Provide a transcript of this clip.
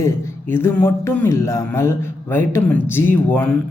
இது மட்டும் இல்லாமல் வைட்டமின் G1.